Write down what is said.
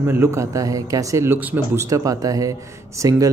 में लुक आता है, कैसे लुक्स में बूस्टअप आता है, सिंगल।